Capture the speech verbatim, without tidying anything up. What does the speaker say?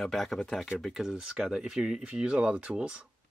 A backup attacker because it's got a, if you if you use a lot of tools.